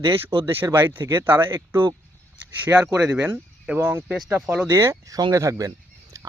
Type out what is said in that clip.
দেশ ও দেশের বাইরে থেকে তারা একটু শেয়ার করে দিবেন এবং পেজটা ফলো দিয়ে সঙ্গে থাকবেন।